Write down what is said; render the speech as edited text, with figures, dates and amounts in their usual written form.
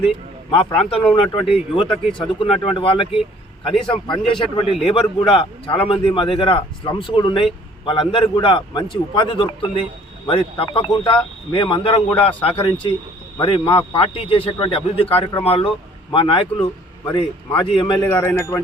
మా ప్రాంతంలో ఉన్నటువంటి యువతకి, చదువుకున్నటువంటి వాళ్ళకి, కనీసం పనిచేసేటువంటి లేబర్ కూడా చాలామంది మా దగ్గర స్లమ్స్ కూడా ఉన్నాయి. వాళ్ళందరికీ కూడా మంచి ఉపాధి దొరుకుతుంది. మరి తప్పకుండా మేమందరం కూడా సహకరించి మరి మా పార్టీ చేసేటువంటి అభివృద్ధి కార్యక్రమాల్లో మా నాయకులు మరి మాజీ ఎమ్మెల్యే గారు అయినటువంటి.